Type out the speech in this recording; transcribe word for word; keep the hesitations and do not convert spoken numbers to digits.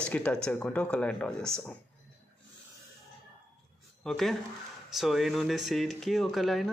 కి టచ్ అవ్వకుండా ఒక లైన్ డ్రా చేస్తాం. ఓకే, సో ఏ నుండి సికి ఒక లైన్.